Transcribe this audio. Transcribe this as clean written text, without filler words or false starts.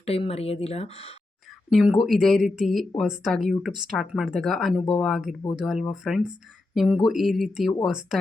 Time ಮರೆಯೋದಿಲ್ಲ. ನಿಮಗೂ ಇದೇ ರೀತಿ ಹೊಸ್ದಾಗಿ ಯೂಟ್ಯೂಬ್ ಸ್ಟಾರ್ಟ್ ಮಾಡಿದಾಗ ಅನುಭವ ಆಗಿರ್ಬೋದು ಅಲ್ವಾ ಫ್ರೆಂಡ್ಸ್? ನಿಮಗೂ ಈ ರೀತಿ ಹೊಸ್ದಾಗಿ.